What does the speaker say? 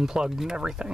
Unplugged and everything.